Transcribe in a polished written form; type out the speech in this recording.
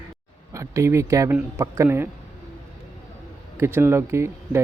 ఆ TV cabin పక్కనే కిచెన్లోకి.